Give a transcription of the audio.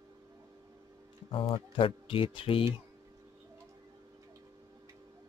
33.